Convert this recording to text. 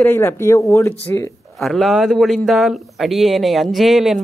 திரையில் அப்படியே ஓடிச்சு. அருளாது ஒளிந்தால் அடியேனை அஞ்சேல்.